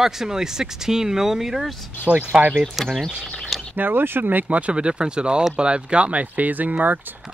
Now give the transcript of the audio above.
Approximately 16 millimeters, so like 5/8 of an inch. Now it really shouldn't make much of a difference at all, but I've got my phasing marked.